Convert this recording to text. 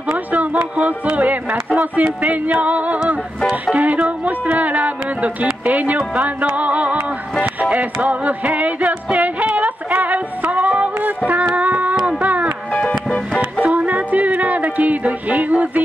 Voz do morro é mesmo sim, senhor. Quero mostrar ao mundo que tenho valor. Eu sou o rei dos guerreiros, eu sou o samba. Sou natural daqui do Rio.